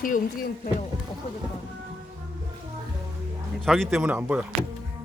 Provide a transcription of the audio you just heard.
뒤에 움직이는 배 없어질 거야. 자기 때문에 안 보여.